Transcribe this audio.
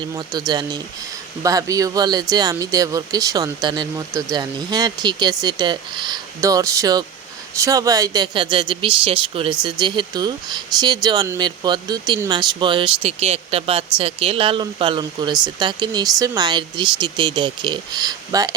মতো জানি। ভাবিও বলে যে আমি দেবরকে সন্তানের মতো জানি। হ্যাঁ ঠিক আছে, এটা দর্শক সবাই দেখা যায় যে বিশ্বাস করেছে, যেহেতু সে জন্মের পর 2-3 মাস বয়স থেকে একটা বাচ্চাকে লালন পালন করেছে, তাকে নিশ্চয় মায়ের দৃষ্টিতেই দেখে বা।